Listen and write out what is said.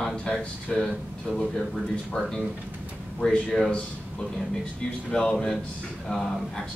Context to look at reduced parking ratios, looking at mixed use development, access.